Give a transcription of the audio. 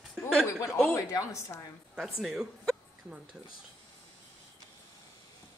Ooh, it went all the way down this time. That's new. Come on, toast.